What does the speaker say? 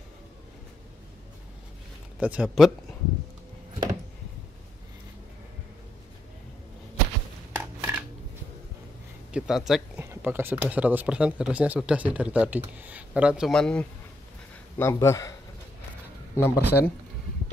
Kita cabut. Kita cek apakah sudah 100%. Harusnya sudah sih dari tadi, karena cuman nambah 6%.